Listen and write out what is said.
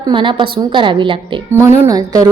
मनापासून करावी लागते. म्हणूनच दररोज.